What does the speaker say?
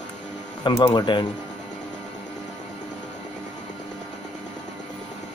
Confirm కొట్టేయండి.